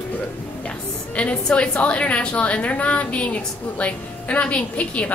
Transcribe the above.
But Yes, and it's all international, and they're not being they're not being picky about.